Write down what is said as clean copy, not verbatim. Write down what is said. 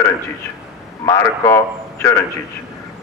Črnčič, Marko Črnčič.